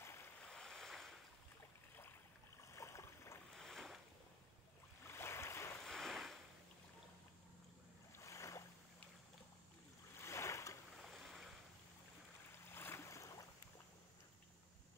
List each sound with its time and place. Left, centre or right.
0.4 s waves: centre
2.6 s boat: left
3.5 s boat: centre
5.0 s boat: left
5.9 s a sound: centre
8.2 s boat: left
10.2 s boat: left
10.9 s boat: centre
12.7 s boat: left